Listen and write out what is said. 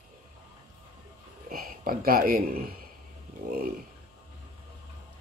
Pagkain. Yun.